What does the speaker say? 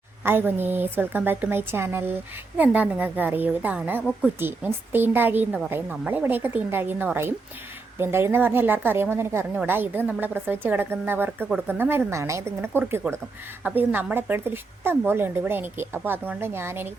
Hi കുഞ്ഞീസ്, welcome back to my channel. ഇതെന്താ നിങ്ങൾക്ക് അറിയൂ? ഇതാണ് മുക്കുറ്റി, മീൻസ് തീണ്ടാഴി എന്ന് പറയും. നമ്മളിവിടെയൊക്കെ തീണ്ടാഴി എന്ന് പറയും. തീണ്ടാഴി എന്ന് പറഞ്ഞാൽ എല്ലാവർക്കും അറിയാമോ എന്ന് എനിക്ക് അറിഞ്ഞുകൂടാ. ഇത് നമ്മളെ പ്രസവിച്ച് കിടക്കുന്നവർക്ക് കൊടുക്കുന്ന മരുന്നാണ്. ഇതിങ്ങനെ കുറുക്കി കൊടുക്കും. അപ്പോൾ ഇത് നമ്മുടെ എപ്പോഴത്തിൽ ഇഷ്ടം പോലെ ഉണ്ട് ഇവിടെ എനിക്ക്. അപ്പോൾ അതുകൊണ്ട് എനിക്ക്.